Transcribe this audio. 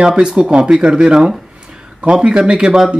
यहाँ पे इसको कॉपी कर दे रहा हूँ। कॉपी करने के बाद